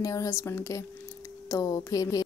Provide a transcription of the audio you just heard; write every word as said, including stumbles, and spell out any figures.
और हस्बैंड के। तो फिर।